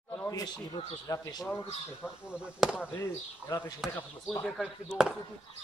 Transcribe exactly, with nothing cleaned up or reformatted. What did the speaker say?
Peșii, bă, prost, ia peșii. Până la urmă cât unu, doi, trei, patru. Era peșii, de capul. Pune fiecare câte două sute.